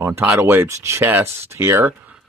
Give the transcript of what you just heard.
On Tidalwave's chest here.